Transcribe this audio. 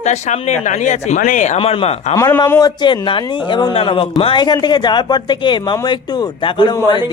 তার সামনে নানি আছে, মানে আমার মা। আমার মামু হচ্ছে নানি এবং নানা ভক্ত। মা এখান থেকে যাওয়ার পর থেকে মামু একটু ডাকালো।